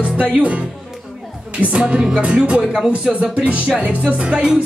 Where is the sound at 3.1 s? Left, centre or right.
Right.